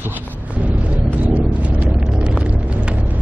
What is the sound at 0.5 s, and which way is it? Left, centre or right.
Vehicle, right.